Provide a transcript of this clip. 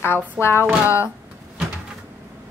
Our flour.